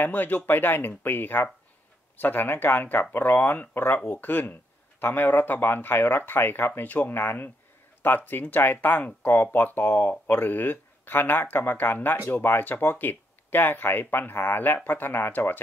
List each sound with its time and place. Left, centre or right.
0.0 s speech: left